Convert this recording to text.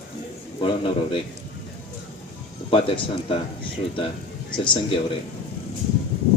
ಗೊಳವನ್ನವರವರೇ, ಉಪಾಧ್ಯಕ್ಷರಂತ ಶ್ರೀಯುತ ಸಿರ್ಸಂಗಿ ಅವರೇ.